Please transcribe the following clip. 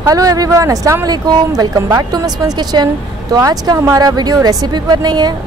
Hello everyone, अस्सलाम वालेकुम, welcome back to Misfan's kitchen. तो आज का हमारा वीडियो रेसिपी पर नहीं है,